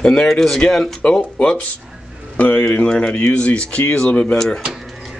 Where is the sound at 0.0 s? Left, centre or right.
Centre.